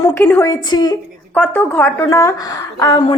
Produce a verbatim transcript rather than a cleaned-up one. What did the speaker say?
সম্মুখীন হয়েছি, কত ঘটনা। মনে।